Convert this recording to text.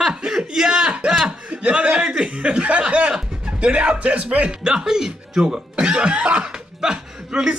Ja! Ja! Ja, det er rigtigt! Ja! Det er det aftalt spil! Nej! Joker. Du har lige.